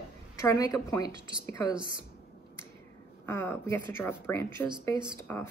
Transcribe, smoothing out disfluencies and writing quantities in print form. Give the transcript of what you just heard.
Try to make a point just because we have to draw branches based off